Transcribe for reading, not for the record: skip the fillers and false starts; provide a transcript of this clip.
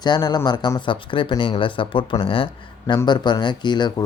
சேனலை மறக்காமல் சப்ஸ்கிரைப் பண்ணி எங்களை சப்போர்ட் பண்ணுங்கள். நம்பர் பாருங்கள், கீழே.